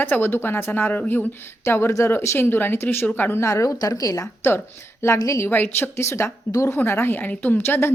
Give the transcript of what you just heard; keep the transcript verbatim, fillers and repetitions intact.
व दुकानाचा नारळ घेऊन त्यावर जर शेंदूर आणि त्रिशूर काढून नारळ उतार केला तर लागलेली वाईट शक्तीसुद्धा दूर होणार आहे आणि तुमच्या धन.